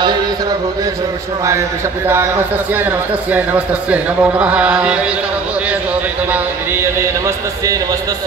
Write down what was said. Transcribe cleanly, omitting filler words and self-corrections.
देवी सर्वभूतेषु विष्णुमाय विषपिता नमस्तस्यै नमस्तस्यै नमस्तस्यै नमो नमः। देवी सर्वभूतेषु विष्णुमाय नमस्तस्यै नमस्तस्यै।